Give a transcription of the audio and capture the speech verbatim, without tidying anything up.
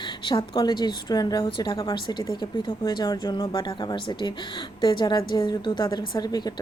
সাত কলেজের স্টুডেন্টরা হচ্ছে ঢাকা ভার্সিটি থেকে পৃথক হয়ে যাওয়ার জন্য বা ঢাকা ভার্সিটিতে যারা যেহেতু তাদের সার্টিফিকেট।